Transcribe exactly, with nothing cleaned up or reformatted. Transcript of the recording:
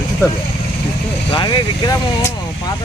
స్వామి విగ్రహము పాత.